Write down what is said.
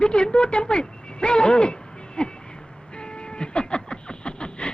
Big Hindu temple. Pray like this.